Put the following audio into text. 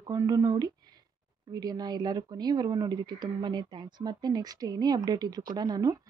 ಕೊಂಡು ನೋಡಿ. ವಿಡಿಯೋನ ಎಲ್ಲರೂ ಕೊನೆಯವರೆಗೂ ನೋಡಿದ್ದಕ್ಕೆ ತುಂಬಾ thanks. ಮತ್ತು ನೆಕ್ಸ್ಟ್ ಏನೇ ಅಪ್ಡೇಟ್ ಇದ್ದರೂ ಕೂಡ ನಾನು.